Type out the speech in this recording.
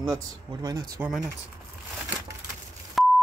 Nuts. Where are my nuts? Where are my nuts?